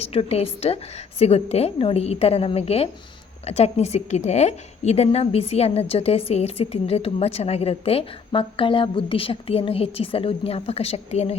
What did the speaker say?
Taste ಸಿಗುತ್ತೆ. ನೋಡಿ, ಈ ಥರ ನಮಗೆ ಚಟ್ನಿ ಸಿಕ್ಕಿದೆ. ಇದನ್ನು ಬಿಸಿ ಅನ್ನದ ಜೊತೆ ಸೇರಿಸಿ ತಿಂದರೆ ತುಂಬ ಚೆನ್ನಾಗಿರುತ್ತೆ. ಮಕ್ಕಳ ಬುದ್ಧಿಶಕ್ತಿಯನ್ನು ಹೆಚ್ಚಿಸಲು, ಜ್ಞಾಪಕ ಶಕ್ತಿಯನ್ನು.